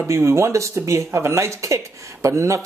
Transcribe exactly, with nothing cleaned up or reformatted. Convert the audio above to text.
Be, we want this to be have a nice kick, but not.